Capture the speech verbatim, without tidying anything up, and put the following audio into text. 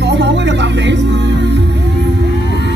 Cổ vũ mới được cộng điểm.